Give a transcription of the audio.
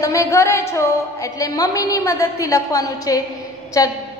તમે ઘરે છો એટલે મમ્મીની મદદથી લખવાનું છે.